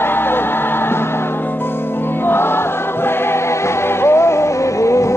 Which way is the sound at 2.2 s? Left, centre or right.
Left.